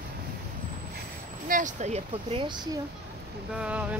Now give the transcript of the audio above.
Nešto je pogrešio. Da, ali.